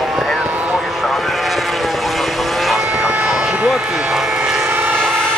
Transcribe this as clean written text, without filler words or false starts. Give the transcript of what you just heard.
11 Uhr gestartet. 125 Žibuoklį.